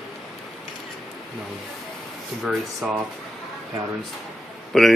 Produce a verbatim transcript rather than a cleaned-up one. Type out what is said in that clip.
You know, some very soft patterns. But